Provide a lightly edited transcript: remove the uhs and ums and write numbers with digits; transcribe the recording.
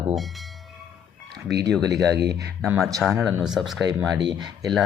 ಹಾಗೂ ವಿಡಿಯೋಗಳಿಗಾಗಿ ನಮ್ಮ ಚಾನಲನ್ನು ಸಬ್ಸ್ಕ್ರೈಬ್ ಮಾಡಿ. ಎಲ್ಲ.